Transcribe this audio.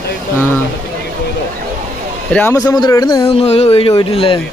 ആ രാമസമുദ്രം എവിടുന്ന് പോയിട്ടില്ലേ?